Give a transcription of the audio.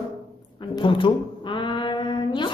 아니요. 콩투? 아니요.